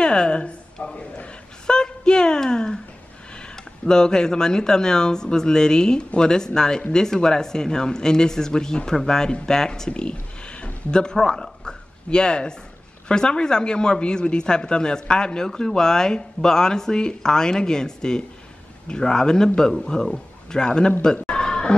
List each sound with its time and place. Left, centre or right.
0.0 s a woman's voice: left
11.6 s a sound: left
13.1 s speech: left
21.0 s chicken: centre